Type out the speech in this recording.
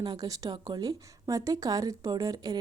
ಆಗಷ್ಟು ಹಾಕ್ಕೊಳ್ಳಿ. ಮತ್ತು ಖಾರದ ಪೌಡರ್.